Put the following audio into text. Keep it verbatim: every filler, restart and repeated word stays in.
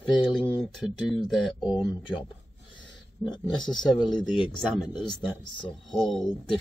Failing to do their own job. Not necessarily the examiners, that's a whole different.